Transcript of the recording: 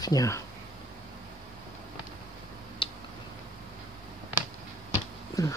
Nya.